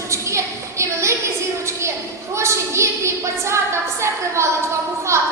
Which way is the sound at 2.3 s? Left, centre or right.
Right.